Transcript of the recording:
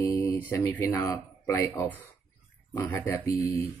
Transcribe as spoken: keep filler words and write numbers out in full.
Semifinal playoff menghadapi.